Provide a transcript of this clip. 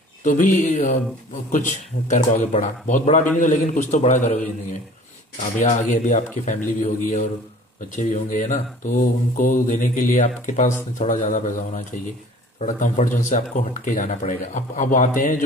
तो भी कुछ कर पाओगे बड़ा, बहुत बड़ा भी नहीं तो लेकिन कुछ तो बड़ा करोगे ज़िंदगी में। अभी आगे अभी आपकी फैमिली भी होगी और बच्चे भी होंगे, है ना, तो उनको देने के लिए आपके पास थोड़ा ज़्यादा पैसा होना चाहिए, थोड़ा कंफर्ट जोन से आपको हट के जाना पड़ेगा। अब आते हैं।